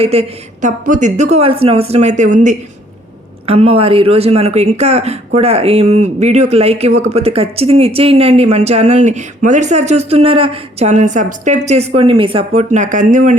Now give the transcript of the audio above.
అయితే తప్పు దిద్దుకోవాల్సిన అవసరం అయితే ఉంది. అమ్మవారు ఈరోజు మనకు ఇంకా కూడా ఈ వీడియోకి లైక్ ఇవ్వకపోతే ఖచ్చితంగా ఇచ్చేయండి అండి. మన ఛానల్ని మొదటిసారి చూస్తున్నారా, ఛానల్ సబ్స్క్రైబ్ చేసుకోండి. మీ సపోర్ట్ నాకు అందివ్వండి.